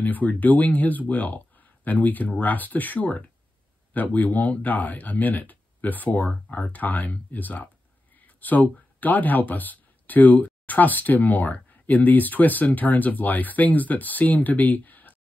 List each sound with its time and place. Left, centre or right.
0.0 s speech: left